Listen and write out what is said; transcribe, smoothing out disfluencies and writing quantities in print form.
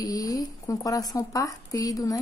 E com o coração partido, né?